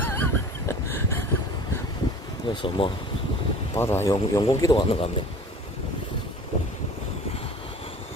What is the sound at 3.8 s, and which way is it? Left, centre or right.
Speech, left.